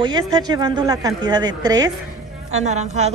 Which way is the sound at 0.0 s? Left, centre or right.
Centre.